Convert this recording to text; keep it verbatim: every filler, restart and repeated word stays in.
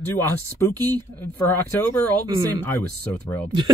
Do a spooky for October all the mm. same. I was so thrilled.